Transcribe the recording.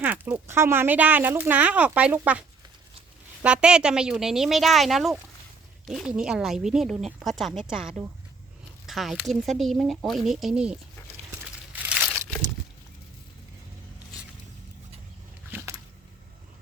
หักลูกเข้ามาไม่ได้นะลูกนะออกไปลูกปะ ลาเต้จะมาอยู่ในนี้ไม่ได้นะลูก อีนี่อะไรวิเนี่ยดูเนี่ยพ่อจ๋าแม่จ๋าดู ขายกินซะดีมั้งเนี่ยโอ้ยอีนี่ไอ้นี่